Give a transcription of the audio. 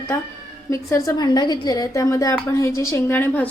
आता मिक्सरचं भांडा घेतलेलं आहे, त्यामध्ये आपण हे जे शेंगदाणे भाजून.